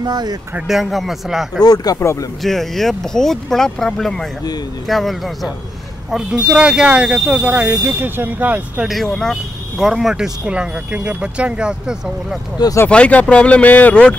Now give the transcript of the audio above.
ना, ये खड्डियाँ का मसला है, रोड का प्रॉब्लम है। जी, ये बहुत बड़ा प्रॉब्लम है। जी। क्या बोलते हैं सर। और दूसरा क्या है कि तो ज़रा एजुकेशन का स्टडी होना गवर्नमेंट स्कूल का, क्योंकि बच्चों के वास्ते सहूलत। तो सफाई का प्रॉब्लम है, रोड।